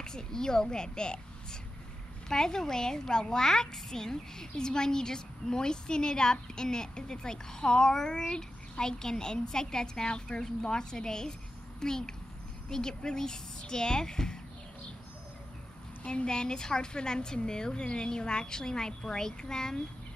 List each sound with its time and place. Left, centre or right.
0.0 s a woman's voice: left
16.0 s a woman's voice: left